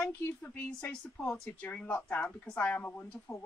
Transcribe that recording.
Thank you for being so supportive during lockdown, because I am a wonderful